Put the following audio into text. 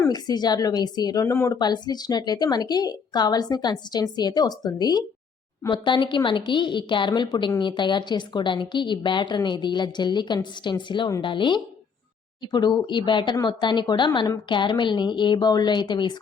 Mixie జార్లో వేసి 2-3 పల్సులు ఇచ్చినట్లయితే మనకి కావాల్సిన కన్సిస్టెన్సీ అయితే వస్తుంది. మొత్తానికి మనకి ఈ క్యారమెల్ పుడ్డింగ్ని తయారు చేసుకోవడానికి ఈ బ్యాటర్ అనేది ఇలా జెల్లీ కన్సిస్టెన్సీలో ఉండాలి. ఇప్పుడు ఈ బ్యాటర్ మొత్తాన్ని కూడా మనం క్యారమెల్ని ఏ బౌల్లో అయితే